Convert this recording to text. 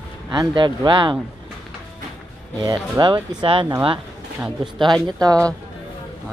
Underground. Yes, bawat isa nawa. Gustuhan nyo to.